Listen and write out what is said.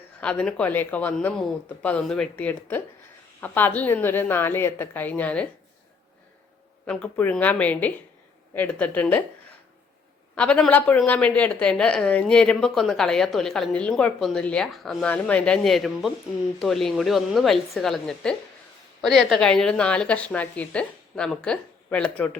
അതിന് കൊലയൊക്കെ വന്ന് മൂത്തപ്പോൾ അതൊന്ന് വെട്ടിയെടുത്ത് അപ്പോൾ അതിൽ നിന്നൊരു 4 ഏത്തക്കായി ഞാൻ നമുക്ക് പുഴുങ്ങാൻ വേണ്ടി എടുത്തിട്ടുണ്ട്. അപ്പോൾ നമ്മൾ ആ പുഴുങ്ങാൻ വേണ്ടി എടുത്തതിന്റെ ഞെരുമ്പൊക്കെ ഒന്ന് കളയുക. തൊലി കളഞ്ഞില്ലും കുഴപ്പമൊന്നുമില്ല, എന്നാലും അതിന്റെ ഞെരുമ്പും തൊലിയും കൂടി ഒന്ന് വലിച്ച് കളഞ്ഞിട്ട് ഒരു ഏത്തക്കായ ഒരു 4 കഷ്ണാക്കിയിട്ട് നമുക്ക് വെള്ളത്തിലോട്ട്.